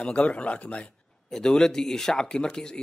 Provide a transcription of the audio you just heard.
Ama gabar xun la arki maayo. Dowladdii iyo shacabkii markii.